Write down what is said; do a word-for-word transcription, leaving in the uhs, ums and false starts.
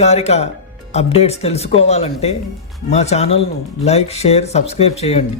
అధికారిక అప్డేట్స్ తెలుసుకోవాలంటే మా ఛానల్ను like, share, subscribe చేయండి.